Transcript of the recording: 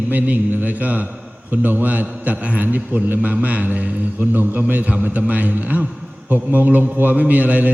ไม่นิ่งแล้วก็คุณนงว่าจัดอาหารญี่ปุ่นเลยมาม่าเลยคุณนงก็ไม่ทำอาตมาเห็นอ้าว6 โมงลงครัวไม่มีอะไรเลย